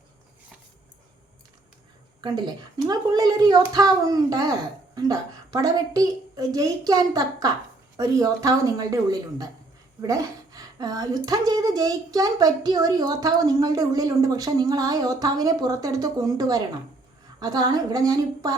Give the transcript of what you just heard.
കണ്ടില്ലേ, നിങ്ങൾക്കുള്ളിലൊരു യോദ്ധാവുണ്ട്. ഉണ്ട്, പടവെട്ടി ജയിക്കാൻ തക്ക ഒരു യോദ്ധാവ് നിങ്ങളുടെ ഉള്ളിലുണ്ട്. ഇവിടെ യുദ്ധം ചെയ്ത് ജയിക്കാൻ പറ്റിയ ഒരു യോദ്ധാവ് നിങ്ങളുടെ ഉള്ളിലുണ്ട്. പക്ഷെ നിങ്ങൾ ആ യോദ്ധാവിനെ പുറത്തെടുത്ത് കൊണ്ടുവരണം. അതാണ് ഇവിടെ ഞാൻ.